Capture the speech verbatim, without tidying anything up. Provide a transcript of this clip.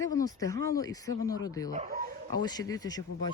Все воно стигало і все воно родило. А ось ще дивіться, що побачила.